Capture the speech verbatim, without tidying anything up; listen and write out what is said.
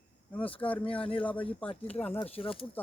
नमस्कार, मी अनिल आबाजी पाटील, राहणार शिरापूर.